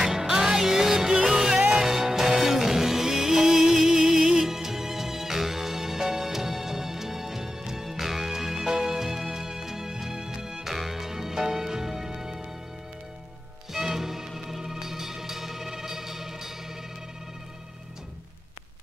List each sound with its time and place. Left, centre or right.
0.0 s music: centre
13.7 s music: centre